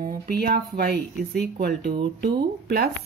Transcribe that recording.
P of y is equal to 2 plus.